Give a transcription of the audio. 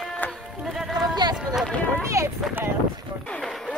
Kommer fjäs på det. Ner för mig.